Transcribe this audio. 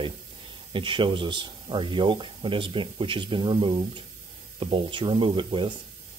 It shows us our yoke, which has been removed, the bolt to remove it with.